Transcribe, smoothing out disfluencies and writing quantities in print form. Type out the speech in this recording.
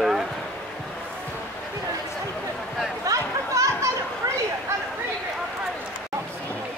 That looked brilliant. That looked really, really.